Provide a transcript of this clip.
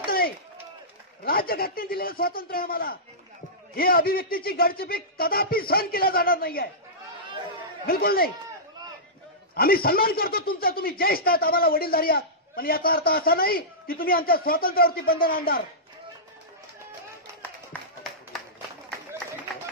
नाही. राज्यघटनेने दिलेलं स्वातंत्र्य आहे आम्हाला. हे अभिव्यक्तीची गडचिपी कदापि सहन केल्या जाणार नाही आहे, बिलकुल नाही. आम्ही सन्मान करतो तुमचा, तुम्ही ज्येष्ठ आहात, आम्हाला वडीलधारी आहात, पण याचा अर्थ असा नाही की तुम्ही आमच्या स्वातंत्र्यावरती बंधन आणणार.